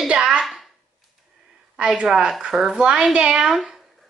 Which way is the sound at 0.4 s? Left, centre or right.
Centre.